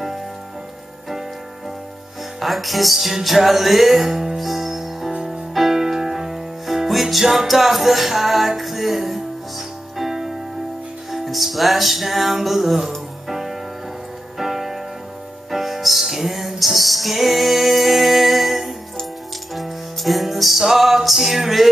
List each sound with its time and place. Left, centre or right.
2.4 s music: centre
5.1 s music: centre